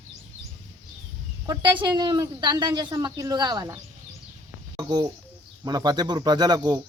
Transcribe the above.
కొట్టేసి మీకు దండం చేస్తాం, మాకు ఇల్లు కావాలా. మన ఫతేపూర్ ప్రజలకు.